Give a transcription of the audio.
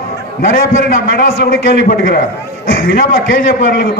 நிறைய பேர் நான் மெட்ராஸ்ல கூட கேள்விப்பட்டுக்கிறேன், என்னப்பா கேஜிஎஃப்.